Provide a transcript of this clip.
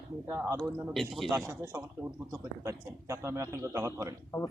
এটা আরো অন্যান্য যে সকল চাষি আছে সকলকে উদ্বুদ্ধ করতে চাচ্ছেন যে আপনারা মিরাকেল ব্যবহার করেন।